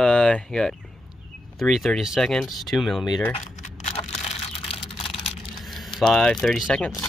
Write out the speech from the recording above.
You got 3 30 seconds, 2 millimeter, 5 30 seconds.